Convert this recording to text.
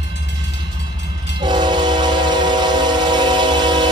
(no speech)